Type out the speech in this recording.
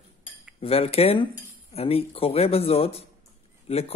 ועל כן, אני קורא בזאת לכל